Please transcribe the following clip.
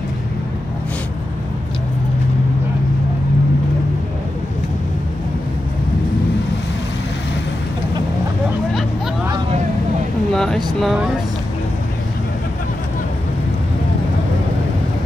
Nice, nice.